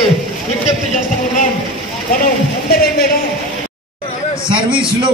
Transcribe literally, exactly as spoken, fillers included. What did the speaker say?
విజ్ఞప్తి చేస్తా ఉన్నాం. మనం అందరం కూడా సర్వీసులో.